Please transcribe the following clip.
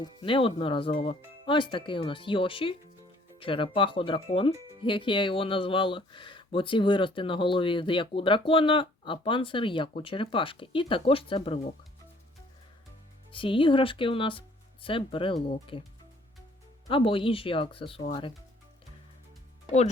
Неодноразово. Ось такий у нас Йоші, черепахо-дракон, як я його назвала, бо ці вирости на голові як у дракона, а панцир як у черепашки. І також це брелок. Всі іграшки у нас це брелоки або інші аксесуари. Отже,